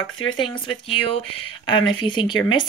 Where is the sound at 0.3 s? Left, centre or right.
Left.